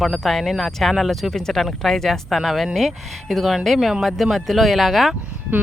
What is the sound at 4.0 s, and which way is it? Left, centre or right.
Speech, centre.